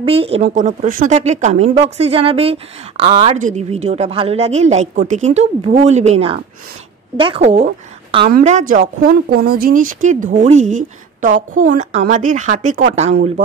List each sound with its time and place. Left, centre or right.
0.0 s speech: right